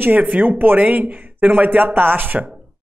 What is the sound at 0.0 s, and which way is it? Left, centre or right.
Speech, right.